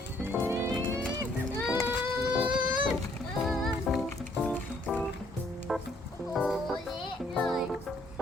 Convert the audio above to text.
โอ้โหเละเลย